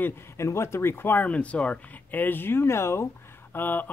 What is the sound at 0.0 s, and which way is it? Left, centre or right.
Speech, left.